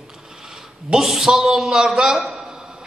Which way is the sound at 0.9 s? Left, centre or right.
Centre.